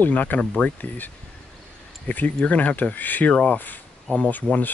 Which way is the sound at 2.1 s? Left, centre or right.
Left.